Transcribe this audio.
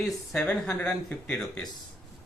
₹750.